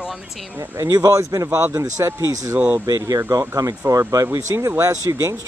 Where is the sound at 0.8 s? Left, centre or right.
Right.